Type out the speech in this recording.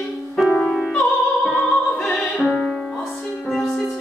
Ave,